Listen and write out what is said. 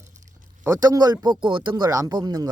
어떤 걸 뽑고 어떤 걸 안 뽑는 거야?